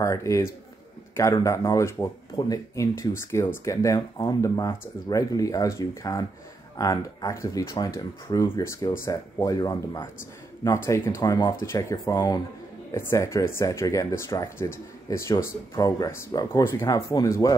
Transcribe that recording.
Part is gathering that knowledge, but putting it into skills, getting down on the mats as regularly as you can and actively trying to improve your skill set while you're on the mats, not taking time off to check your phone, etc., etc., getting distracted. It's just progress. Of course, we can have fun as well.